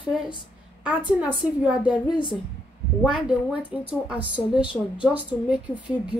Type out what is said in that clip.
Face, acting as if you are the reason why they went into isolation just to make you feel guilty.